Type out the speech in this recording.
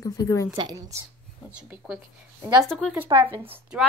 Configuring settings. It should be quick. And that's the quickest part. It's.